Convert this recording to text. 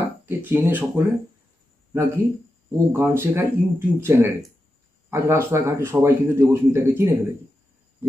কে চেনে সকলে নাকি ও গান শেখায় ইউটিউব চ্যানেলে। আজ রাস্তাঘাটে সবাই কিন্তু দেবস্মিতাকে চিনে ফেলেছে।